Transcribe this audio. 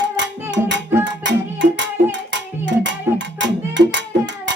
வந்திருக்கும் பெரியவர்களே சிறியவர்களே.